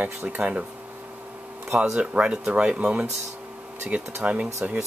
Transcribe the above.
Actually kind of pause it right at the right moments to get the timing. So here's